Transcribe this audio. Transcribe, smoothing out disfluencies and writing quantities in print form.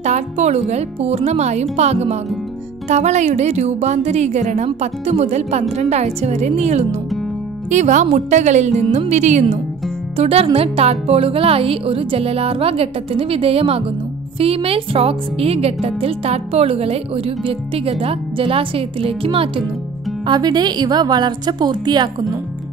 ടാഡ്പോളുകൾ പൂർണ്ണമായും പാകമാകും. തവളയുടെ രൂപാന്തരീകരണം 10 മുതൽ 12 ആഴ്ച വരെ നീളുന്നു. ഇവ മുട്ടകളിൽ നിന്നും വിരിയുന്നു. തുടർന്ന് ടാഡ്പോളുകളായി ഒരു ജലലാർവ ഘട്ടത്തിന് വിധേയമാകുന്നു. ഫീമെയിൽ ഫ്രോഗ്സ് ഈ ഘട്ടത്തിൽ ടാഡ്പോളുകളെ ഒരു വ്യക്തിഗത ജലാശയത്തിലേക്ക് മാറ്റുന്നു. അവിടെ ഇവ വളർച്ച പൂർത്തിയാക്കുന്നു.